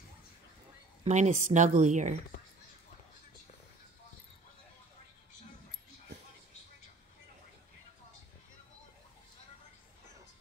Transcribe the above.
Mine is snugglier.